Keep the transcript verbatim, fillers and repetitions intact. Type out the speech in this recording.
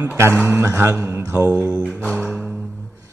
Cạnh hận thù.